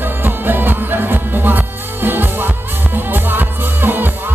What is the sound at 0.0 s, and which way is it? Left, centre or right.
Music, right.